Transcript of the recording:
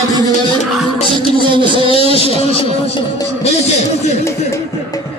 سخت مقابلو. ملڪ.